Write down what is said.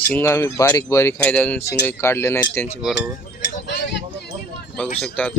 शिंगा बारीक बारीक आहेत, अजून शिंग काढले नाहीत त्यांचे बरोबर. बघू शकता.